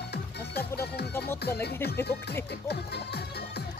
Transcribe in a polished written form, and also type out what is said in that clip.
Basta po na akong kamot ba naglihok-lihok.